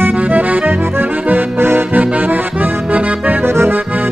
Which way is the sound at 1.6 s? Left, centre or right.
Right.